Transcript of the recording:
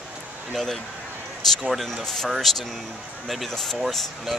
You know, they scored in the first and maybe the fourth. You know,